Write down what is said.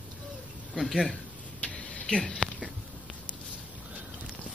Go on, get it. Get it.